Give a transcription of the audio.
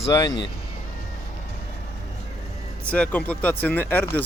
Дизайні. Це комплектація не R.